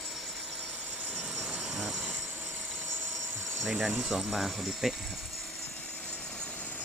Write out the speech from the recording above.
ครับ แรงดันที่ 2 บาร์พอดีเป๊ะครับ